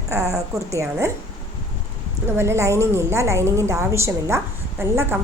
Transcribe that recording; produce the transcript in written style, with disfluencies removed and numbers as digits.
കുർത്തിയാണ്. അതുപോലെ ലൈനിങ് ഇല്ല, ലൈനിങ്ങിന്റെ ആവശ്യമില്ല. നല്ല.